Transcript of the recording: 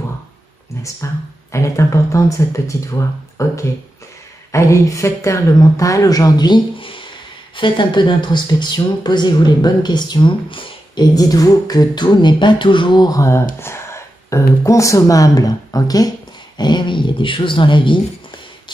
Voix, n'est-ce pas? Elle est importante, cette petite voix. Ok. Allez, faites taire le mental aujourd'hui. Faites un peu d'introspection, posez-vous les bonnes questions et dites-vous que tout n'est pas toujours consommable, ok? Eh oui, il y a des choses dans la vie.